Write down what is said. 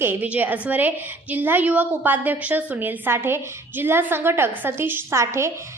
विजय अस्वरे, जिल्हा युवक उपाध्यक्ष सुनील साठे, जिल्हा संघटक सतीश साठे.